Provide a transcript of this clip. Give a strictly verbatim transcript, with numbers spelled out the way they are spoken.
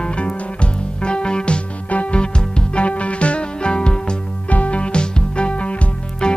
(no speech)